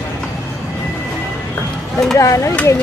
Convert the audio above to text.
Được rồi, nó về.